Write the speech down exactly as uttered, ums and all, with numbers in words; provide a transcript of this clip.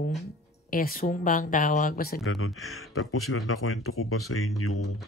Esung ba ang tawag? Basta Ganun. Tapos yun, nakwento ko ba sa inyo?